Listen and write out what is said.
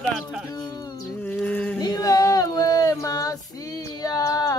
Ni wewe Masia.